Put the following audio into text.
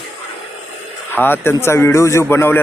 हा त्यांचा व्हिडिओ जो बनवलेला.